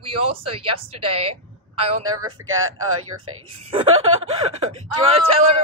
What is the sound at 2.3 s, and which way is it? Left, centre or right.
Speech, right.